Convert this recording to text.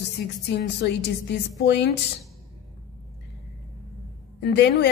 16. So it is this point. And then we